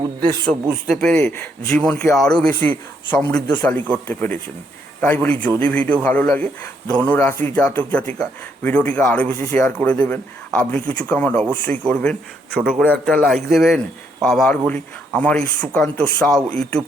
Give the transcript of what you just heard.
উদ্দেশ্য বুঝতে পেরে জীবনকে আরও বেশি সমৃদ্ধশালী করতে পেরেছেন। তাই বলি, যদি ভিডিও ভালো লাগে ধনুরাশির জাতক জাতিকা ভিডিওটিকে আরও বেশি শেয়ার করে দেবেন। আপনি কিছু কমেন্ট অবশ্যই করবেন, ছোট করে একটা লাইক দেবেন। আবার বলি, আমার এই সুকান্ত সাউ ইউটিউব।